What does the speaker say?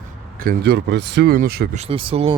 Кондьор працює, ну що, пішли в салон.